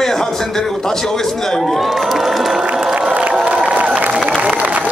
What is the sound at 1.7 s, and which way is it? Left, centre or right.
Speech, centre.